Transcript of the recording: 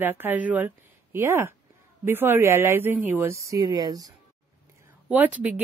A casual "yeah" before realizing he was serious. What began